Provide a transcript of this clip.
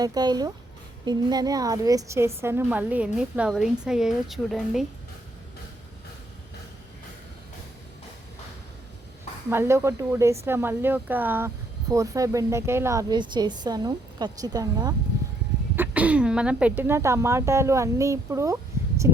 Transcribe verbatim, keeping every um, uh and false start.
బెండకాయలు నిన్ననే హార్వెస్ట్ చేశాను. మళ్ళీ ఎన్ని ఫ్లవరింగ్స్ అయ్యాయో చూడండి. మళ్ళీ ఒక టూ డేస్లో మళ్ళీ ఒక ఫోర్ ఫైవ్ బెండకాయలు హార్వెస్ట్ చేస్తాను ఖచ్చితంగా. మనం పెట్టిన టమాటాలు అన్నీ ఇప్పుడు చిన్న.